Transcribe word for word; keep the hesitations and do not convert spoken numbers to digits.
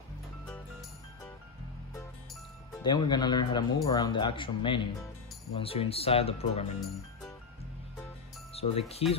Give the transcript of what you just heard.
Then we're gonna learn how to move around the actual menu once you're inside the programming menu. So the keys